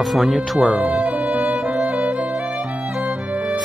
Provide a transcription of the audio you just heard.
California Twirl.